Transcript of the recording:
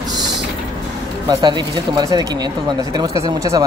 Va a estar difícil tomar ese de 500, banda. Así tenemos que hacer muchas.